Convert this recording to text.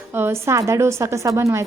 साधा डोसा कसा बनवायचा.